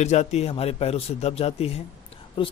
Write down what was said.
गिर जाती है, हमारे पैरों से दब जाती है और।